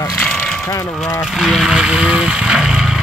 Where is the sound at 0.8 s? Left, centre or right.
Left.